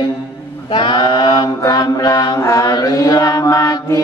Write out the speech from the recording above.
ตามกำลังอริยมรรคที